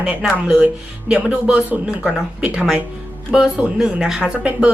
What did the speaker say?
แนะนำเลย เดี๋ยวมาดูเบอร์ 01 ก่อนเนาะปิดทำไม เบอร์ 01 นะคะ จะเป็นเบอร์